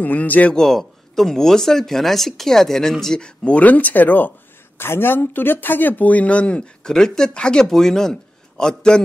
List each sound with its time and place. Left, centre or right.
0.0 s speech: left
0.6 s speech: centre
3.4 s speech: left
4.7 s a man's voice: left; by 9.0 s centre